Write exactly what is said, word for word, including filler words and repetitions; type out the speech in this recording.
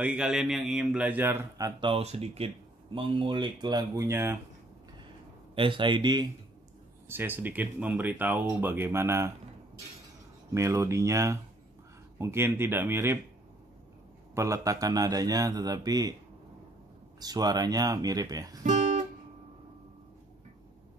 Bagi kalian yang ingin belajar atau sedikit mengulik lagunya S I D, saya sedikit memberitahu bagaimana melodinya. Mungkin tidak mirip peletakan nadanya, tetapi suaranya mirip ya.